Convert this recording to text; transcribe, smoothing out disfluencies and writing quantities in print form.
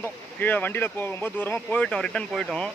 கீழே வண்டியில் போகும்போது தூரமாக போயிட்டோம், ரிட்டன் போயிட்டோம்.